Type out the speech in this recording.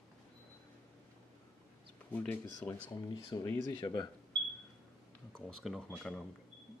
Das Pooldeck ist ringsum nicht so riesig, aber groß genug. Man kann auch